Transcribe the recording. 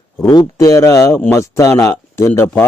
ரூப் தேரா மஸ்தானா என்ற